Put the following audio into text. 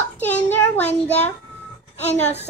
Looked in their window and a